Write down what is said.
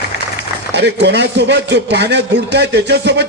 अरे, कोणासोबत? जो पाण्यात बुडताय त्याच्यासोबत.